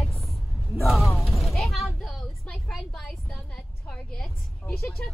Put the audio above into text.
No. They have those. My friend buys them at Target. You should check.